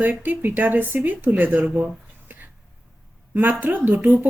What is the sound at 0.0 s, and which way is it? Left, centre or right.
Speech, right.